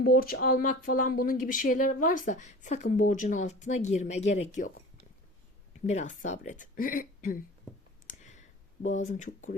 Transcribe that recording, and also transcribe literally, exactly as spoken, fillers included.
Borç almak falan bunun gibi şeyler varsa sakın borcun altına girme, gerek yok. Biraz sabret. Boğazım çok kuru.